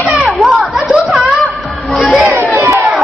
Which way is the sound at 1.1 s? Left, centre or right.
Centre.